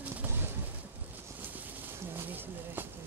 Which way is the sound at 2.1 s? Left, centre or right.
Right.